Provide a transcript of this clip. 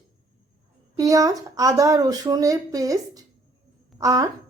পেঁয়াজ, আদা, রসুনের পেস্ট আর